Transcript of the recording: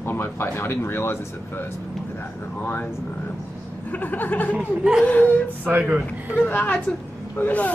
On my plate now. I didn't realise this at first, but look at that, the eyes. So good. Look at that! Look at that!